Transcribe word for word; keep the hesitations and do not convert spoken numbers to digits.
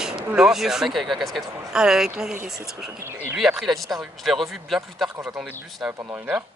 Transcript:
Non, Ou le vieux fou? c'est un Mec avec la casquette rouge. Ah, avec la casquette rouge, ok. Et lui, après, il a disparu. Je l'ai revu bien plus tard quand j'attendais le bus là pendant une heure.